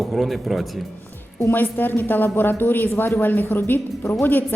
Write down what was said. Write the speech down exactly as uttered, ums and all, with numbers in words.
Охорони праці. У майстерні та лабораторії зварювальних робіт проводяться.